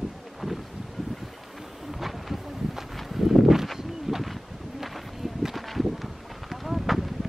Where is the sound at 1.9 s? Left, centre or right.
Centre.